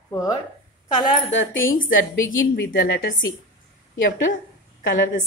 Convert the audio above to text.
Word. Color the things that begin with the letter C. You have to color the